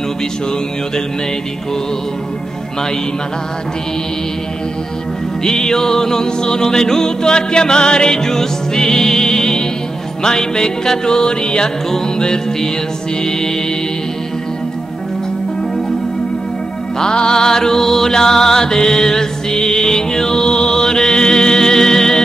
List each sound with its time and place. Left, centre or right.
5.4 s music: left
17.0 s music: left